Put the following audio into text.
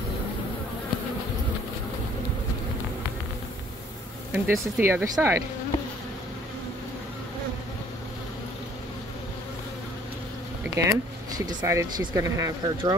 And this is the other side. Again, she decided she's going to have her drone.